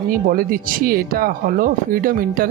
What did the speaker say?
আমি বলে দিচ্ছি, এটা হলো ফ্রিডম।